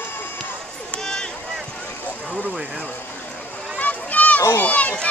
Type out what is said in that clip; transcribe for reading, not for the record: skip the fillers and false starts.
Who do we have? Oh.